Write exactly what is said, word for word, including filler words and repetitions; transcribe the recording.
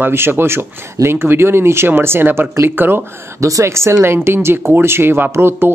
આવી શકો છો. લિંક વિડીયોની નીચે મળશે, એના પર ક્લિક કરો. દોસ્તો, એક્સેલ નાઇન્ટીન જે કોડ છે એ વાપરો તો.